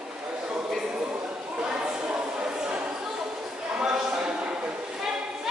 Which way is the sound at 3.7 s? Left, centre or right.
Centre.